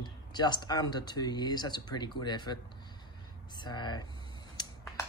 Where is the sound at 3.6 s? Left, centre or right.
Centre.